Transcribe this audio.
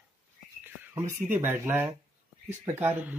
हमें सीधे बैठना है। इस प्रकार।